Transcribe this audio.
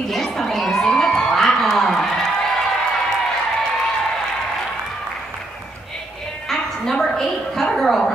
Dance Company receiving a platinum. Act number 8, Cover Girl from